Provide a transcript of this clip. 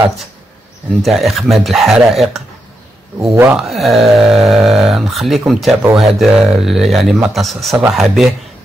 نتاع إخماد الحرائق، ونخليكم تتابعوا هذا يعني ما صرح به.